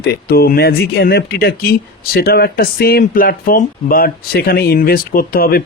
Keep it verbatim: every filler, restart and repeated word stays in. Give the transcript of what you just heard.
তো ম্যাজিক এনএফটিটা কি? সেটাও একটা same platform, but সেখানে ইনভেস্ট করতে হবে।